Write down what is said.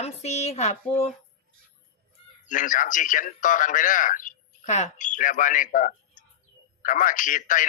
4ค่ะ ปู 134เขียนต่อกันไปเด้อ ค่ะ แล้วบัดนี้ก็มาขีดใต้